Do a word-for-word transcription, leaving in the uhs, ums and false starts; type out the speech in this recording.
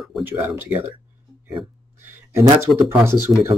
once you add them together. Okay? And that's what the process when it comes